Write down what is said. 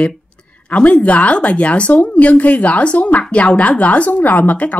Ông mới gỡ bà vợ xuống, nhưng khi gỡ xuống, mặc dầu đã gỡ xuống rồi mà cái cậu.